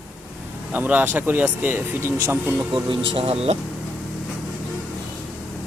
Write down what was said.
আমরা আশা করি আজকে ফিটিং সম্পূর্ণ করব ইনশাআল্লাহ।